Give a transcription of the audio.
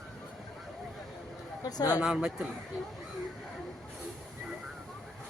না না, মারতে না।